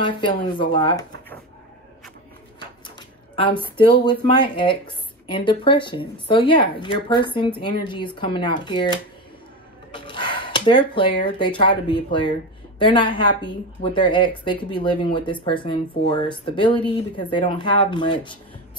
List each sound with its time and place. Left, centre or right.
0.0 s speech: left
3.0 s speech: left
9.9 s a sound: left
11.0 s speech: left